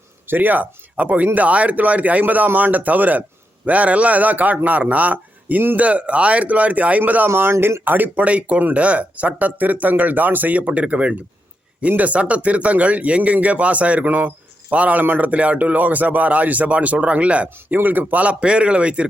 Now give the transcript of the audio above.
சரியா? அப்போ இந்த 1950ஆம் ஆண்டை தவிர வேற எல்லாம் ஏதாவது காட்டினார்னா இந்த 1950ஆம் ஆண்டின் அடிப்படை கொண்ட சட்ட திருத்தங்கள் தான் செய்யப்பட்டிருக்க வேண்டும். இந்த சட்ட திருத்தங்கள் எங்கெங்கே பாஸ் ஆகிருக்கணும்? பாராளுமன்றத்தில் ஆகட்டும், லோகசபா, ராஜ்யசபான்னு சொல்கிறாங்கல்ல, இவங்களுக்கு பல பேர்களை வைத்திருக்க.